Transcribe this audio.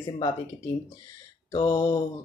Zimbabwe की team. तो।